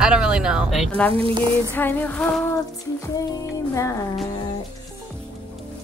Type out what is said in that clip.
I don't really know. And I'm gonna give you a tiny haul of TJ Maxx.